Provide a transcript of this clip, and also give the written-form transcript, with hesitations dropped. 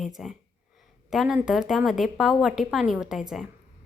घ्यायचं आहे. त्यानंतर त्यामध्ये पाव वाटी पाणी ओतायचं आहे.